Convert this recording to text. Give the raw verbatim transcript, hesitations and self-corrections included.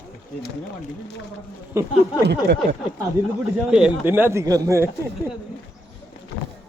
എന്തിനാ വണ്ടി? അതിരുന്ന് പിടിച്ചാ. എന്തിനാ അധികം?